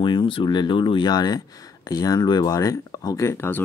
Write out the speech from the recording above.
ဝင်ဘူးဆိုလည်းလုပ်လို့ရတယ်အရမ်းလွယ်ပါတယ်ဟုတ်ကဲ့ဒါဆို။